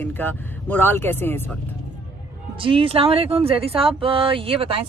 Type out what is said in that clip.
इनका मोराल कैसे है इस वक्त। जी अस्सलाम वालेकुम ज़ैदी साहब, ये बताएं।